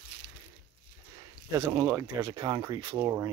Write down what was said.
Doesn't look like there's a concrete floor or anything.